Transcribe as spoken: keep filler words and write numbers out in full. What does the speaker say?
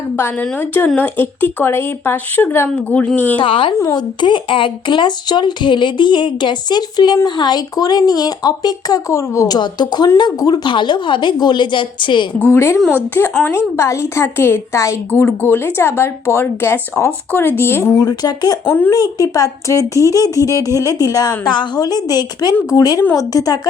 বানানোর জন্য একটি কড়াইয়ে পাঁচশো গ্রাম গুড় নিয়ে তার মধ্যে এক গ্লাস জল ঢেলে দিয়ে গ্যাসের ফ্লেম হাই করে নিয়ে অপেক্ষা করব যতক্ষণ না গুড় ভালোভাবে গলে যাচ্ছে। গুড়ের মধ্যে অনেক বালি থাকে, তাই গুড় গলে যাবার পর গ্যাস অফ করে দিয়ে গুড়টাকে অন্য একটি পাত্রে ধীরে ধীরে ঢেলে দিলাম। তাহলে দেখবেন গুড়ের মধ্যে থাকা।